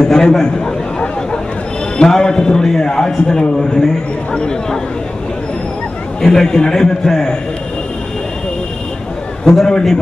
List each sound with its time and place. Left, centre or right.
0.0 s a sound: centre
2.0 s a man's voice: centre
6.2 s a man's voice: centre
9.6 s a man's voice: centre